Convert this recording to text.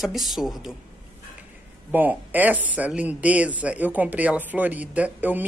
Absurdo. Bom, essa lindeza, eu comprei ela florida, eu me